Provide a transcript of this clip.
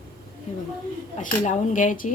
हे बघा, अशी लावून घ्यायची.